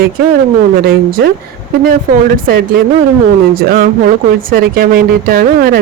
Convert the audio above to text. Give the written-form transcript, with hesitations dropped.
ഒരു 3.5 ഇഞ്ച്, പിന്നെ ഫോൾഡഡ് സൈഡിൽ നിന്ന് ഒരു 3 inch arm hole കുഴിച്ചരയ്ക്കാൻ വേണ്ടിയിട്ടാണ് ആ.